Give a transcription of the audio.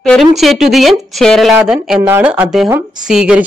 പെരുംചേറ്റുതിയൻ ചേരലാതൻ എന്നാണ് അദ്ദേഹം സ്വീകരിച്ചത്.